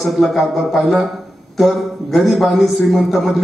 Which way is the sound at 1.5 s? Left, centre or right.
Centre.